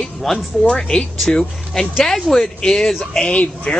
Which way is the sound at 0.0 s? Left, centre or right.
Centre.